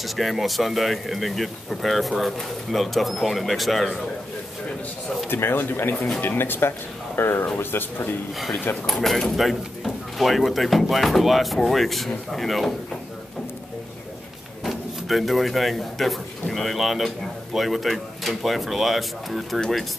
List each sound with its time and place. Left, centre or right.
0.0 s speech: centre
5.3 s speech: left
5.9 s speech: centre
6.2 s speech: left
8.8 s speech: centre
14.6 s speech: centre